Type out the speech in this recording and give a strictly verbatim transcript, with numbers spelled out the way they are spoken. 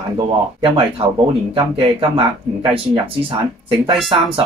㗎喎，因為投保年金嘅金額唔計算入資產，剩低三十。